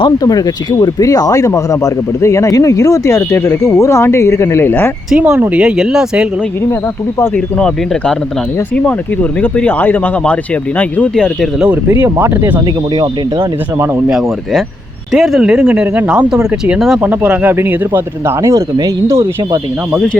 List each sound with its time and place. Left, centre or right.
0.2 s speech: left
5.1 s speech: centre
7.3 s speech: centre
11.1 s speech: centre
11.9 s speech: right
12.3 s speech: right
14.1 s speech: centre
15.6 s speech: centre
17.0 s speech: centre
17.5 s speech: right